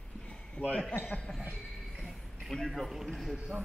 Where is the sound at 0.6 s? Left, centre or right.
Left.